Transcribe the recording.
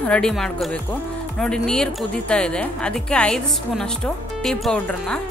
Ready ಮಾಡ್ಕೋಬೇಕು. ನೋಡಿ, ನೀರು ಕುದೀತಾ ಇದೆ. ಅದಕ್ಕೆ 5 ಸ್ಪೂನಷ್ಟು ಟೀ ಪೌಡ್ರನ್ನ.